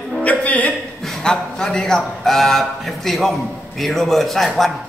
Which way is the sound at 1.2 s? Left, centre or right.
Centre.